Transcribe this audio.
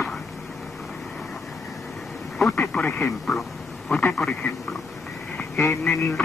Usted, por ejemplo, en el